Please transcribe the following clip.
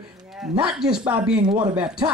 Not just by being water baptized.